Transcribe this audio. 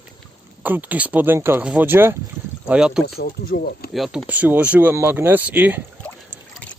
W krótkich spodenkach w wodzie. A ja tu przyłożyłem magnes i...